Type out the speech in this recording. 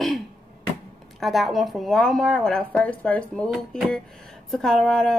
I got one from Walmart when I first moved here to Colorado.